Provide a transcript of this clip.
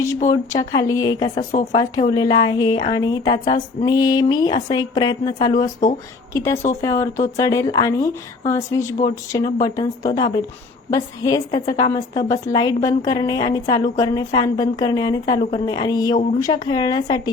Switch बोर्डच्या खाली एक असा सोफा ठेवलेला आहे आणि त्याचा नेहमी असा एक प्रयत्न चालू असतो की त्या सोफ्यावर तो चढेल आणि स्विच बोर्डचे ना बटन्स तो दाबेल. बस हेच त्याचं काम असतं. बस लाईट बंद करणे आणि चालू करणे, फॅन बंद करणे आणि चालू करणे. आणि एवढूशा खेळण्यासाठी.